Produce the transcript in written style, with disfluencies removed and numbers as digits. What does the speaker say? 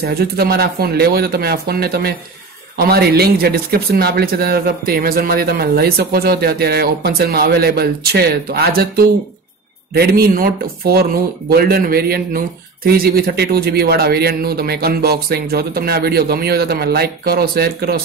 હજુ તો તમારે આ ફોન લેવો હોય તો તમે આ ફોનને તમે અમારી લિંક જે ડિસ્ક્રિપ્શનમાં આપેલી છે તેના તરફથી એમેઝોનમાંથી તમે લઈ શકો છો. તે અત્યારે ઓપન સેલમાં અવેલેબલ છે. તો આ જ હતું Redmi not 4નું golden વેરિયન્ટનું 3 GB 32 GB વાળા વેરિયન્ટનું તમે એક અનબોક્સિંગ. જો તો તમને આ વિડીયો ગમ્યો હોય તો તમે લાઇક કરો, શેર કરો.